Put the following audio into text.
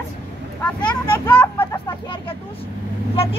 Παθαίνουν εγκαύματα στα χέρια τους, γιατί